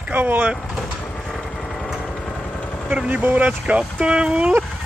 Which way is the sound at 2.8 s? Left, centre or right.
Centre.